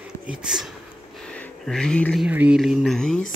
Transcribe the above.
It's really, really nice.